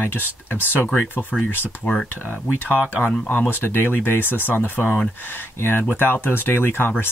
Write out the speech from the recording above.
I just am so grateful for your support. We talk on almost a daily basis on the phone, and without those daily conversations,